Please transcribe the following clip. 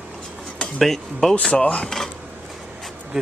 Bow saw.